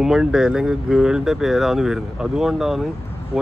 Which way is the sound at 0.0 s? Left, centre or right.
Centre.